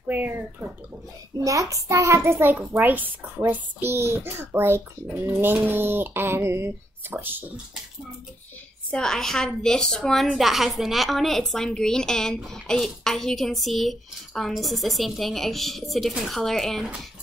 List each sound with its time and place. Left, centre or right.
0.1 s speech: right
1.4 s a child's voice: right
8.9 s a woman's voice: centre